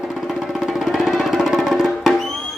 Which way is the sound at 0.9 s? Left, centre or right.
Centre.